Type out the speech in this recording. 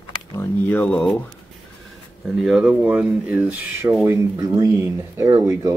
On yellow. And the other one is showing green. There we go.